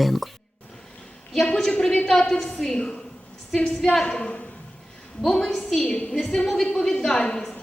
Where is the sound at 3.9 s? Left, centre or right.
Centre.